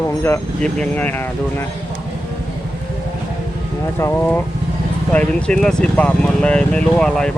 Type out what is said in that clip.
ผมจะหยิบยังไงดูนะ เขา ใส่เป็นชิ้นละ10 บาทหมดเลย ไม่รู้อะไร